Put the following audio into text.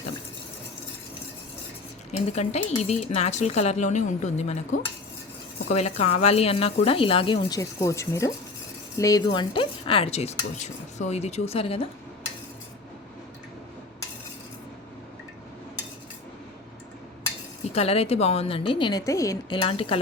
ఎందుకంటే ఇది న్యాచురల్ కలర్లోనే ఉంటుంది మనకు. ఒకవేళ కావాలి అన్నా కూడా ఇలాగే ఉంచేసుకోవచ్చు మీరు, లేదు అంటే యాడ్ చేసుకోవచ్చు. సో ఇది చూసారు కదా, ఈ కలర్ అయితే బాగుందండి. నేనైతే ఎలాంటి కలర్